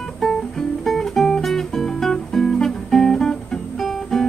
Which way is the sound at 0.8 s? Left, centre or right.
Centre.